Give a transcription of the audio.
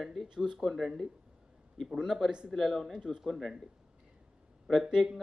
రండి, చూసుకొని రండి. ఇప్పుడున్న పరిస్థితులు ఎలా ఉన్నాయో చూసుకొని రండి. ప్రత్యేకంగా.